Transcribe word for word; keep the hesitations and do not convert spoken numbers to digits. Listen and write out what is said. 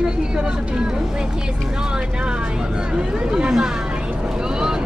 Natitira sa table? With his nine eyes. Bye.